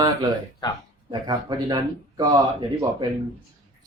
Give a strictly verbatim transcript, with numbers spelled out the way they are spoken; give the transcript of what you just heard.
ากเลย ครับ นะครับ เพราะฉะนั้นก็อย่างที่บอกเป็น